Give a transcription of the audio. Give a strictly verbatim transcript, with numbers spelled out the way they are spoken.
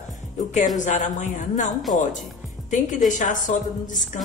eu quero usar amanhã. Não pode. Tem que deixar a soda no descanso.